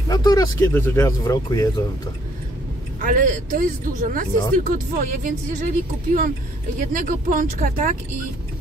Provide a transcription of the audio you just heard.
No to raz kiedy, raz w roku jedzą to. Ale to jest dużo. Nas jest tylko dwoje, więc jeżeli kupiłam jednego pączka, tak, i